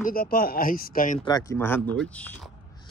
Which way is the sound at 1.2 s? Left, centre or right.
Centre.